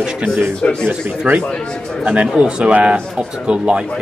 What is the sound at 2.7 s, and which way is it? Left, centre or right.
Speech, right.